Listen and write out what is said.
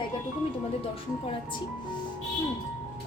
জায়গাটুকু আমি তোমাদের দর্শন করাচ্ছি।